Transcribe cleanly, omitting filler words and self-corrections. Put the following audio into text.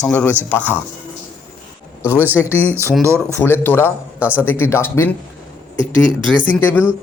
সঙ্গে রয়েছে পাখা, রয়েছে একটি সুন্দর ফুলের তোড়া, তার সাথে একটি ডাস্টবিন, একটি ড্রেসিং টেবিল।